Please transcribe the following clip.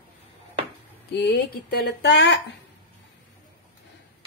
Okey, kita letak.